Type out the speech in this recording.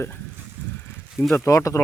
இந்த தோட்டத்தில்.